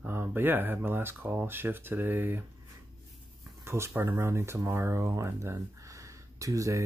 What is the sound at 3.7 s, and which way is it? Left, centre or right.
Speech, right.